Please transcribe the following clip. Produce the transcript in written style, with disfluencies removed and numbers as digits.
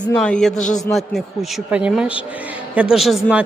Знаю, я даже знать не хочу, понимаешь? Я даже знать.